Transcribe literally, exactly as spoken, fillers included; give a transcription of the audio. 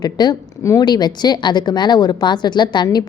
போட்டுட்டு மூடி வச்சு அதுக்கு மேலே ஒரு பாத்திரத்தில் தண்ணி.